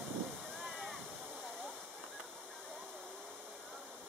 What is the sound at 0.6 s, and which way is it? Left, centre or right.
Waterfall, centre.